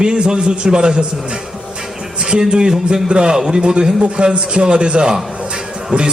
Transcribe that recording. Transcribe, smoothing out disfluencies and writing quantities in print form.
선수 출발하셨습니다. 스키엔조이 동생들아, 우리 모두 행복한 스키어가 되자. 우리.